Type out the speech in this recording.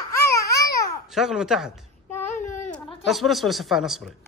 أنا شغله من تحت. اصبر اصبر يا سفان اصبر.